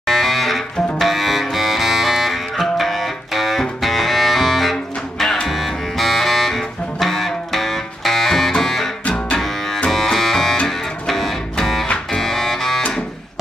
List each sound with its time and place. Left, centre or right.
0.0 s music: centre
9.0 s double bass: left
9.4 s music: centre